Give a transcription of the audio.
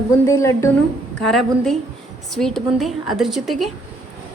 ಬುಂದಿ ಲಡ್ಡುನು, ಖಾರ ಬುಂದಿ, ಸ್ವೀಟ್ ಬುಂದಿ, ಅದ್ರ ಜೊತೆಗೆ.